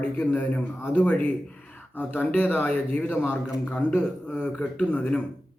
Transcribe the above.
പഠിക്കുന്നതിനും അതുവഴി തന്റേതായ ജീവിതമാർഗം കണ്ട് കെട്ടുന്നതിനും.